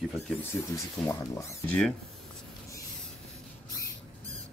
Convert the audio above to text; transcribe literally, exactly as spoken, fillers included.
كيف هيك بتصير تمسكهم واحد واحد. تجي.